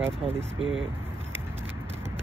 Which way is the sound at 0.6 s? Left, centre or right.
Right.